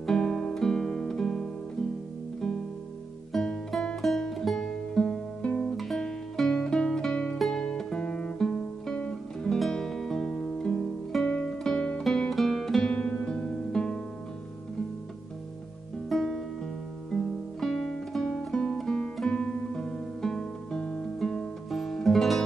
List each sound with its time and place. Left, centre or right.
0.0 s music: centre
3.3 s music: centre
7.3 s music: centre
7.6 s music: centre
8.4 s guitar: centre
9.0 s music: centre
12.9 s music: left
16.1 s music: centre